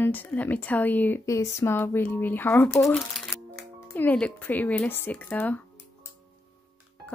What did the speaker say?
And let me tell you, these smell really, really horrible. I think they look pretty realistic though.